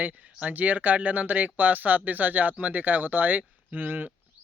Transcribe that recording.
आणि जेर काढल्यानंतर एक 5-7 दिवसाच्या आतमध्ये काय होतं आहे?